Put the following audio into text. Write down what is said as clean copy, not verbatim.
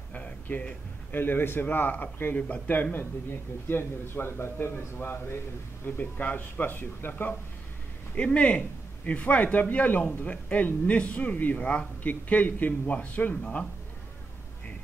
Qu'elle recevra après le baptême, elle devient chrétienne, elle reçoit le baptême, elle reçoit Rebecca, je ne suis pas sûr, d'accord? Mais, une fois établie à Londres, elle ne survivra que quelques mois seulement.